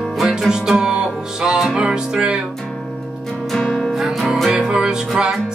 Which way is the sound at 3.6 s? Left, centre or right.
Centre.